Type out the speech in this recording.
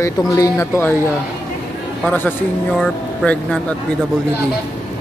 Itong lane na to ay para sa senior, pregnant at PWD.